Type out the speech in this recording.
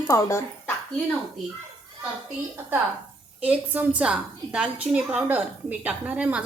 Powder टाकली नव्हती, तर ती आता 1 चमचा दालचिनी पावडर मी टाकणार आहे. माझा.